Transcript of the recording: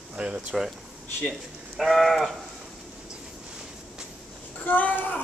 Oh yeah, that's right. Shit.